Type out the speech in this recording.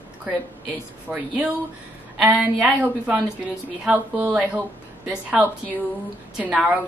Crib is for you. And yeah, I hope you found this video to be helpful. I hope this helped you to narrow